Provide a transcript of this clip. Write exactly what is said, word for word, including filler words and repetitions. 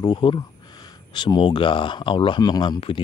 Leluhur. Semoga Allah mengampuni.